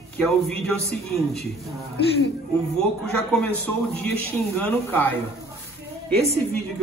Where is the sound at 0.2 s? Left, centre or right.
Centre.